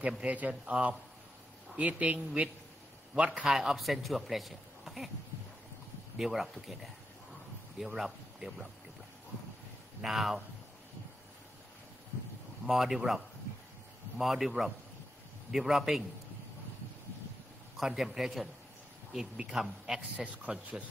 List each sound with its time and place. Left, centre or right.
0.2 s a man's voice: right
3.4 s speech: centre
6.1 s speech: centre
10.0 s speech: centre
12.6 s speech: centre
17.7 s a man's voice: centre